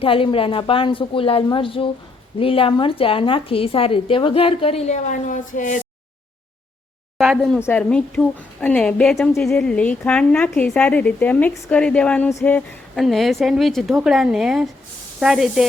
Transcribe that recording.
મીઠા લીમડાના પાન, સૂકું લાલ મરચું, લીલા મરચાં નાખી સારી રીતે વઘાર કરી લેવાનો છે. સ્વાદ અનુસાર મીઠું અને 2 ચમચી જેટલી ખાંડ નાખી સારી રીતે મિક્સ કરી દેવાનું છે અને સેન્ડવિચ ઢોકળાને સારી રીતે.